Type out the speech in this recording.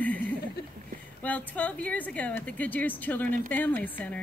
Well, 12 years ago at the Goodyear's Children and Family Center,